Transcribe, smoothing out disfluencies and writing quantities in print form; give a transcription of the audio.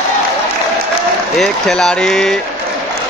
एक खिलाड़ी।